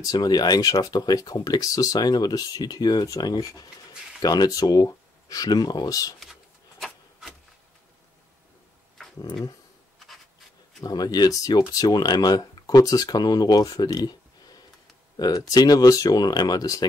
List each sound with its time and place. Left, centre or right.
0.0 s speech: left
10.8 s speech: left